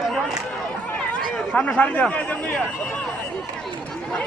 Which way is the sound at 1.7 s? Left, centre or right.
Left.